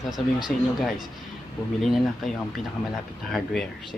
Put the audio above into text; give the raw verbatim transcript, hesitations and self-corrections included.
Sasabihin ko sa inyo guys, bumili na lang kayo ang pinakamalapit na hardware sa